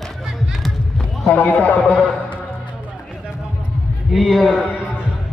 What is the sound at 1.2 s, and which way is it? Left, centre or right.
Speech, left.